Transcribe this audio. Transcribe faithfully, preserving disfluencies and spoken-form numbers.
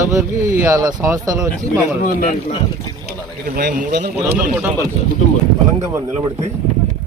వాళ్ళ సంస్థలు వచ్చి మమ్మల్ని ఇక్కడ మేము మూడు వందల కుటుంబాలు కుటుంబం బలంగా మనం నిలబడితే.